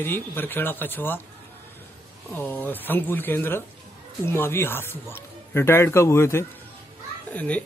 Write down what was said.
जी बरखेड़ा कछवा और संकुल केंद्र उमावी हासुआ। रिटायर्ड कब हुए थे?